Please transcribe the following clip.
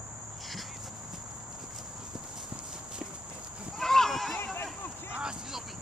Ah, she's open.